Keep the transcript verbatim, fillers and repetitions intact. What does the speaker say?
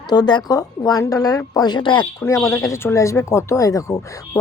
তো দেখো, ওয়ান ডলারের পয়সাটা এক্ষুনি আমাদের কাছে চলে আসবে। কত? এই দেখো।